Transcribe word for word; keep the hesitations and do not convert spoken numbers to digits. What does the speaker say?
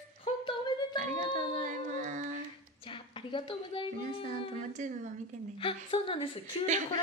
本当おめでとう。ありがとうございます。じゃあ、ありがとうございます。皆さん、ともチューブも見てね。あ、そうなんです。急なコラ。